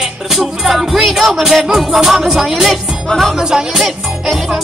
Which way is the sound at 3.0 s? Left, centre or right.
Centre.